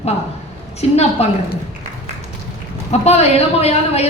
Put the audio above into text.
அப்பா சின்ன அப்பாங்க. அப்பாவை இளமையான வயது.